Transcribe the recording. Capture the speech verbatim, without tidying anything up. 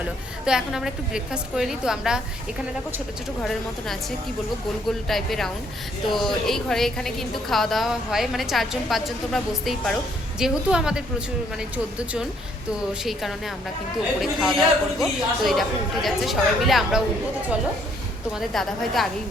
তো এখন আমরা একটু ব্রেকফাস্ট করে নিই। তো আমরা এখানে দেখো ছোটো ছোটো ঘরের মতন আছে, কি বলবো, গোল গোল টাইপের রাউন্ড। তো এই ঘরে এখানে কিন্তু খাওয়া দাওয়া হয়, মানে চারজন পাঁচজন তোমরা বসতেই পারো। যেহেতু আমাদের প্রচুর মানে চোদ্দো জন, তো সেই কারণে আমরা কিন্তু ওপরে খাওয়া দাওয়া করবো। তো এই দেখো উঠে যাচ্ছে সবাই মিলে, আমরা উঠবো। তো চলো, তোমাদের দাদা ভাই তো আগেই।